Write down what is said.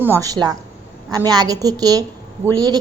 মশলা আমি আগে থেকে গুলিয়ে।